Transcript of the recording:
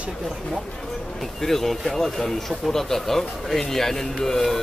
Présenter la gamme n chocolat Dada, ayen yeɛnan